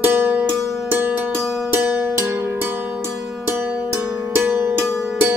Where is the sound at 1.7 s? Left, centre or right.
Right.